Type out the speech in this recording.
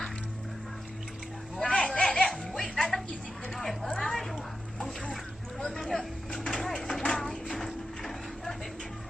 โอ้ยเน่เน่เน่โอ้ยได้ตั้งกี่สิบเลยพี่เข็มเอ้ยดูดูดู ดูเถอะ ใช่ได้